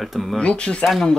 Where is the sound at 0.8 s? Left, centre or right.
Centre.